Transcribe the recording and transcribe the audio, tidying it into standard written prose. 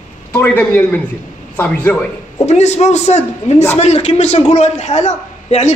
طرد من المنزل، صافي جراو عليه. وبالنسبة أستاذ، بالنسبة كما تنقولوا هذه الحالة يعني.